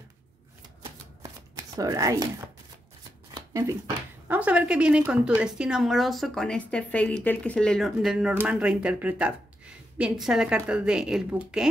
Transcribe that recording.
Soraya. En fin, vamos a ver qué viene con tu destino amoroso con este Fairy Tale que es el de Lenormand reinterpretado. Bien, está la carta del buque.